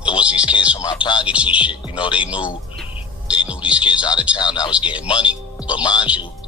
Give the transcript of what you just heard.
It was these kids from my projects and shit. You know, they knew these kids out of town that was getting money. But mind you,